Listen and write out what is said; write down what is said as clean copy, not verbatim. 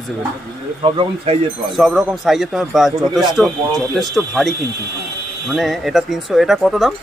সব রকম সাইজের পাওয়া যায়। সব রকম সাইজের তোমার যথেষ্ট যথেষ্ট ভারী কিন্তু। মানে এটা 300, এটা কত দাম?